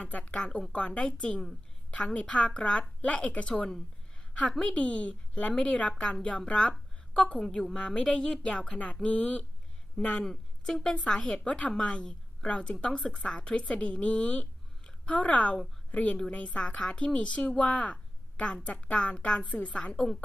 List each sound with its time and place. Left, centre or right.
0.0 s a woman's voice: left
4.6 s a woman's voice: centre
5.9 s a woman's voice: centre
7.8 s a woman's voice: left
10.2 s a woman's voice: centre
13.0 s a woman's voice: centre
13.2 s a woman's voice: centre
16.8 s a woman's voice: centre